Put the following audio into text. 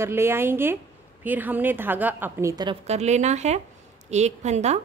ले आएंगे। फिर हमने धागा अपनी तरफ कर लेना है, एक फंदा।